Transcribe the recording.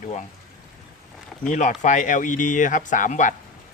ดวง มีหลอดไฟ LED ครับ 3 วัตต์